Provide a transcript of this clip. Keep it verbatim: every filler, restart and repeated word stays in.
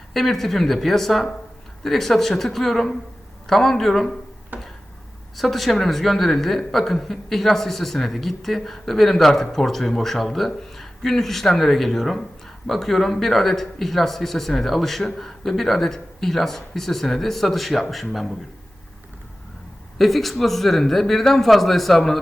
Emir tipim de piyasa. Direkt satışa tıklıyorum. Tamam diyorum. Satış emrimiz gönderildi. Bakın, İhlas hisse senedi gitti ve benim de artık portföyüm boşaldı. Günlük işlemlere geliyorum. Bakıyorum, bir adet İhlas hisse senedi alışı ve bir adet İhlas hisse senedi satışı yapmışım ben bugün. F X Plus üzerinde birden fazla hesabını